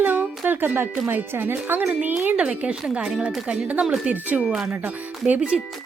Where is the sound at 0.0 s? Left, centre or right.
Right.